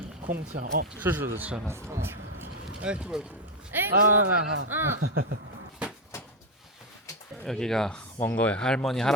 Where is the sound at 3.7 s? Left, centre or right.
Right.